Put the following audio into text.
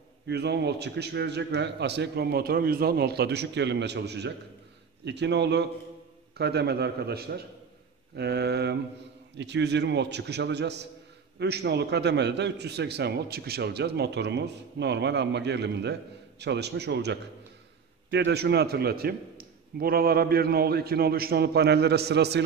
110 volt çıkış verecek ve asenkron motorum 110 voltla düşük gerilimle çalışacak. 2 nolu kademede arkadaşlar 220 volt çıkış alacağız. 3 nolu kademede de 380 volt çıkış alacağız. Motorumuz normal alma geriliminde çalışmış olacak. Bir de şunu hatırlatayım. Buralara 1 nolu, 2 nolu, 3 nolu panellere sırasıyla